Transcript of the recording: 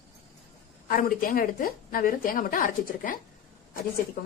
அரை முடி தேங்காய் எடுத்து நான் வெறும் தேங்காய் மட்டும் அரைச்சி வச்சிருக்கேன், அதையும் சேர்த்திக்கோங்க.